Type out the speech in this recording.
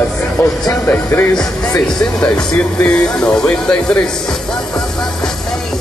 83 67 93.